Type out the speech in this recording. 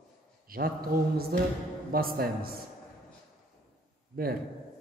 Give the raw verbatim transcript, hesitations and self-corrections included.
Жаттығуымызды бастаймыз. Бір.